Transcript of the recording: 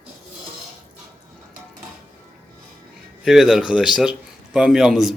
Evet arkadaşlar, bamyamız